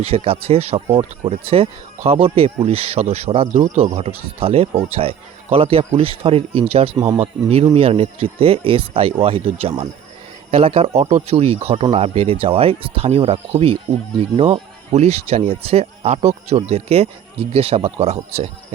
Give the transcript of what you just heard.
পুলিশের কাছে সোপর্দ করেছে। খবর পেয়ে পুলিশ সদস্যরা দ্রুত ঘটনাস্থলে পৌঁছায়। কলাতিয়া পুলিশ ফাঁড়ির ইনচার্জ মোহাম্মদ নিরু মিয়ার নেতৃত্বে এসআই ওয়াহিদুজ্জামান। এলাকার অটো চুরি ঘটনা বেড়ে যাওয়ায় স্থানীয়রা খুবই উদ্বিগ্ন। পুলিশ জানিয়েছে, আটক চোরদেরকে জিজ্ঞাসাবাদ করা হচ্ছে।